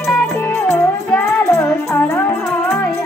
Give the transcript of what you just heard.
कि उज्यालो छरौँ है।